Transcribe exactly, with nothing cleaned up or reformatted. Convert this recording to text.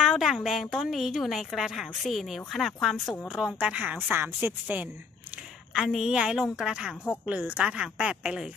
าวด่างแดงต้นนี้อยู่ในกระถางสี่นิ้วขนาดความสูงรวมกระถางสามสิบเซน อันนี้ย้ายลงกระถางหกหรือกระถางแปดไปเลย